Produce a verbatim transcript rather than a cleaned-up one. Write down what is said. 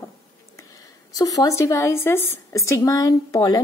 So first device is stigma and pollen.